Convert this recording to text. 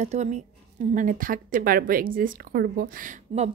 তো আমি মানে থাকতে পারবো, এক্সিস্ট করব বা।